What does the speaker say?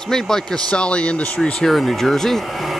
It's made by Casale Industries here in New Jersey.